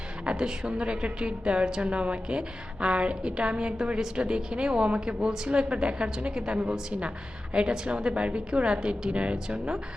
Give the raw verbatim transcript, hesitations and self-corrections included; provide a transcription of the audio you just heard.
এত সুন্দর একটা ট্রিট দেওয়ার জন্য আমাকে। আর এটা আমি একদম রেসিপিটা দেখি নাই, ও আমাকে বলছিল একবার দেখার জন্য, কিন্তু আমি বলছি না। আর এটা ছিল আমাদের বারবিকিউ রাতের ডিনারের জন্য।